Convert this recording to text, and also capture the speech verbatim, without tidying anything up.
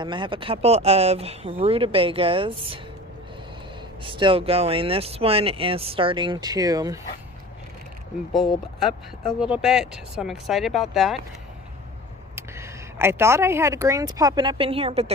Um, I have a couple of rutabagas still going. This one is starting to bulb up a little bit, so I'm excited about that. I thought I had greens popping up in here, but the